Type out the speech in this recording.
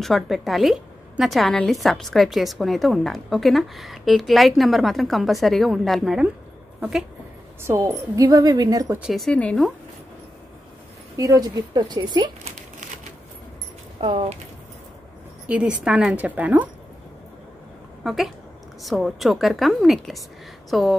Shot పెట్టాలి, నా ఛానల్ని సబ్స్క్రైబ్ చేసుకొని అయితే ఉండాలి. ఓకేనా? లైక్ నెంబర్ మాత్రం కంపల్సరీగా ఉండాలి madam. Okay, so give away విన్నర్కి వచ్చేసి నేను ఈరోజు గిఫ్ట్ వచ్చేసి ఇది ఇస్తానని చెప్పాను. Okay, so choker cum necklace. So.